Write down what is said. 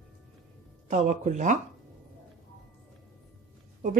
الطاوه كلها.